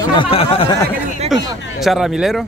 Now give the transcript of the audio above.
Charramilero.